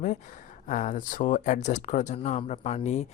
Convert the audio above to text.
So adjust করার জন্য আমরা পানি।